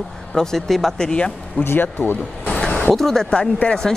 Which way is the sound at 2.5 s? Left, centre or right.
Centre.